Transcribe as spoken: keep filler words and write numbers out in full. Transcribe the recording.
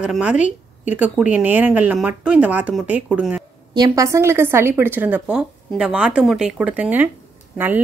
மாதிரி இருக்கக்கூடிய நேரங்களில் மட்டும் இந்த வாத்து முட்டையை கொடுங்க. என் பசங்களுக்கு சளி பிடிச்சிருந்தப்போ இந்த வாத்து முட்டையை கொடுத்துங்க. நல்ல.